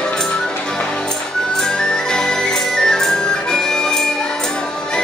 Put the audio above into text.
(no speech)